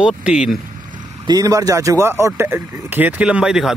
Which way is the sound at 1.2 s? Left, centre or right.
Right.